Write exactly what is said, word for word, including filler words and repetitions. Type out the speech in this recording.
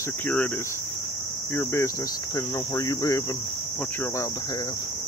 Secure it is your business, depending on where you live and what you're allowed to have.